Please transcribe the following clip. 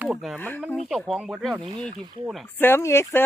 พูดเนี่ยมันมีเจ้าของเบิดแล้วนี่ 20 คู่เนี่ย เสริมอีกเสริ